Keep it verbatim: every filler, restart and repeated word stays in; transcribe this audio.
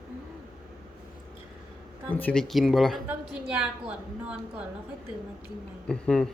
มันสิได้กินบ่ล่ะ มันต้องกินยาก่อนนอนก่อนแล้วค่อยตื่นมากินใหม่ อือฮึ